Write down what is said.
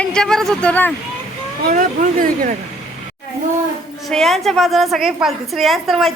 त्यांच्याबरोबरच होतो ना. फोन केला का? श्रेयांच्या बाजूला सगळे पालते. श्रेयांश तर.